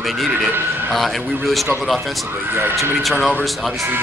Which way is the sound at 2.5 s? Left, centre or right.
Right.